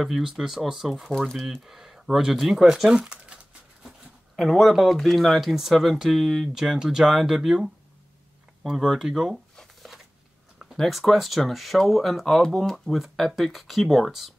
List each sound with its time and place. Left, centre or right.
0.0 s speech: centre
1.0 s speech: centre
1.6 s speech: centre
3.0 s speech: centre
4.4 s speech: centre
8.8 s speech: centre
10.8 s speech: centre